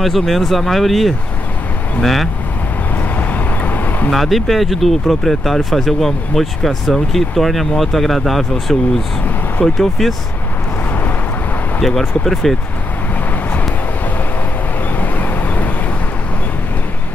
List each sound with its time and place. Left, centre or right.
0.0 s speech: centre
3.2 s vehicle: left
4.1 s speech: centre
9.8 s speech: centre
11.8 s speech: centre
15.0 s vehicle: left